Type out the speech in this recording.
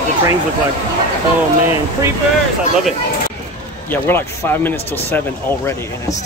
The trains look like. Oh man, creepers! I love it. Yeah, we're like 5 minutes till 7 already, and it's